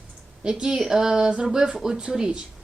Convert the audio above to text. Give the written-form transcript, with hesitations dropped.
Який зробив цю річ.